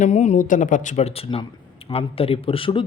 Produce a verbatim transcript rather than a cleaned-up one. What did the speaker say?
నూతనపరచబడుచున్నాం. అంతరి పురుషుడు.